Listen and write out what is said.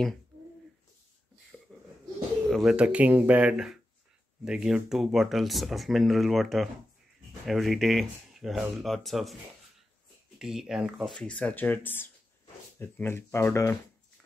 With a king bed. They give 2 bottles of mineral water every day. You have lots of tea and coffee sachets with milk powder.